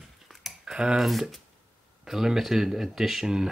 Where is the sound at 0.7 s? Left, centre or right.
Centre.